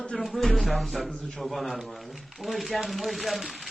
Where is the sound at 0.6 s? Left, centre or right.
Centre.